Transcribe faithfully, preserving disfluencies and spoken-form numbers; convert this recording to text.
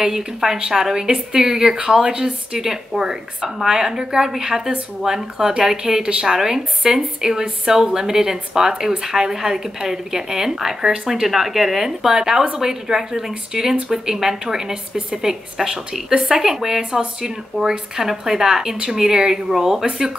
You can find shadowing is through your college's student orgs. My undergrad, we had this one club dedicated to shadowing. Since it was so limited in spots, it was highly, highly competitive to get in. I personally did not get in, but that was a way to directly link students with a mentor in a specific specialty. The second way I saw student orgs kind of play that intermediary role was through